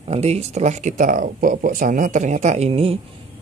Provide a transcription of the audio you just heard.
Nanti setelah kita obok-obok sana ternyata ini.